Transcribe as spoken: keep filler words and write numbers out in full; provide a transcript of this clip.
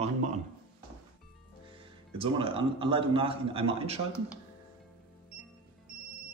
Machen wir mal an. Jetzt soll man der Anleitung nach ihn einmal einschalten.